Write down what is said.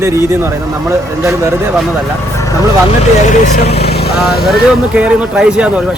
രീതി എന്ന് പറയുന്നത് നമ്മൾ എന്തായാലും വെറുതെ വന്നതല്ല. നമ്മൾ വന്നിട്ട് ഏകദേശം വെറുതെ ഒന്ന് കയറി ഒന്ന് ട്രൈ ചെയ്യാന്ന് പറയും.